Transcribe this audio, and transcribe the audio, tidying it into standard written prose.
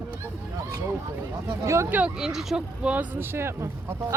Yok yok, İnci çok boğazını şey yapma.